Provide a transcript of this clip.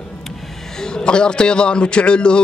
Akhyaartayada aanu jecelaho.